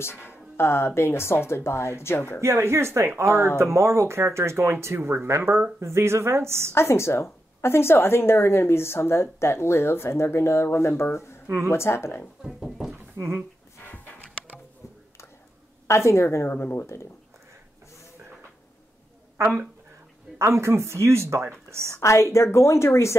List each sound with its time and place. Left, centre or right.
0.0 s a woman's voice: left
2.4 s speech: right
6.7 s a woman's voice: left
12.4 s a sound: centre
13.2 s speech: right
13.8 s music: left
15.9 s a woman's voice: left
16.4 s speech: left
20.3 s speech: right
22.0 s a woman's voice: left